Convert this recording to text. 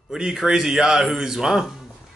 What do you crazy yahoos want?